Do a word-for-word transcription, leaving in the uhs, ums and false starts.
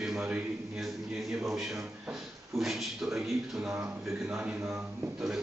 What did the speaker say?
Maryi, nie, nie, nie bał się pójść do Egiptu na wygnanie, na daleko.